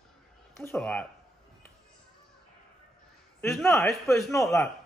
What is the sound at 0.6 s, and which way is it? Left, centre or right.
Speech, centre.